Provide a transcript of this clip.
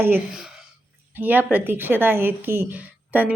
आहेत की तन्वी.